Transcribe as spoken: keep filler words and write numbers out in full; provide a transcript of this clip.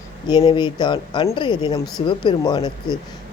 எனவே தான் அன்றைய தினம் சிவபெருமானுக்கு.